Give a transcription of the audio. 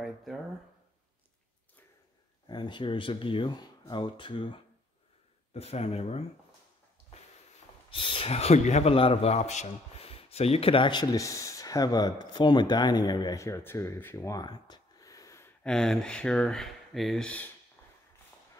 Right there. And here's a view out to the family room. So you have a lot of options. So you could actually have a formal dining area here too if you want. And here is